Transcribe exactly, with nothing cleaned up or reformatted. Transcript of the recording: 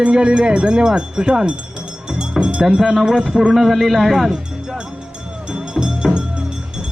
देणगी आलेली आहे. धन्यवाद सुशांत. त्यांचा नवस पूर्ण झालेला आहे. सुशांत.